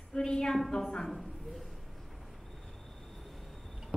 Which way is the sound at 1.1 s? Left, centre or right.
Centre.